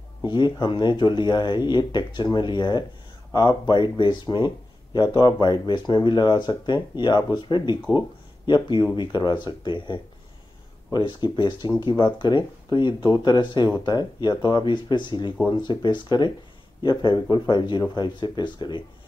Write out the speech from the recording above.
ये हमने जो लिया है ये टेक्सचर में लिया है। आप वाइट बेस में, या तो आप वाइट बेस में भी लगा सकते हैं या आप उस पर डिको या पीयू भी करवा सकते हैं। और इसकी पेस्टिंग की बात करें तो ये दो तरह से होता है, या तो आप इस पर सिलिकॉन से पेस्ट करें या फेविकोल 505 से पेस्ट करें।